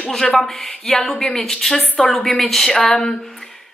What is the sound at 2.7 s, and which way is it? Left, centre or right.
Speech, centre.